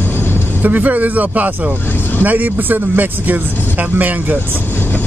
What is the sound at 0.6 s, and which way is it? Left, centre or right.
Speech, right.